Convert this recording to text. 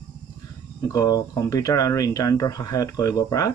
গ, কম্পিউটাৰ আৰু ইণ্টাৰনেটৰ সহায়ত কৰিব পৰা।